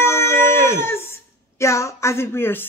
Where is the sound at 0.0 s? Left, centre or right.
Left.